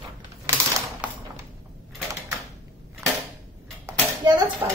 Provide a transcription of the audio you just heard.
Yeah, that's fine.